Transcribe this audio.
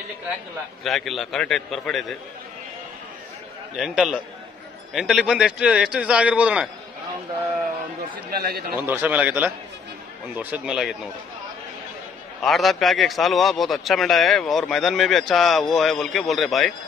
Crack ಇಲ್ಲ. Crack ಇಲ್ಲ, correct ಐತೆ, ಪರ್ಫೆಕ್ಟ್ ಐತೆ. ಎಂಟಲ್ಲ, ಎಂಟಲ್ಲಿಗೆ ಬಂದು ಎಷ್ಟು ಎಷ್ಟು ದಿವಸ ಆಗಿರ್ಬೋದು ಅಣ್ಣ? ಒಂದು ವರ್ಷದ ಮೇಲೆ ಆಗೈತೆ. ಒಂದು ವರ್ಷ ಮೇಲೆ ಆಗೈತಲ್ಲ, ಒಂದು ವರ್ಷದ ಮೇಲೆ ಆಗೈತೆ ನೋಡ್ರಿ. 8 दांत पे आके एक साल हुआ। बहुत अच्छा मेंढा है और मैदान में भी अच्छा वो है बोल के बोल रहे भाई।